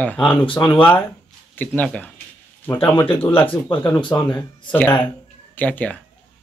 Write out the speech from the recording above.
हाँ, नुकसान हुआ है। कितना का? मोटा मोटी 2 लाख से ऊपर का नुकसान है सब है। क्या क्या?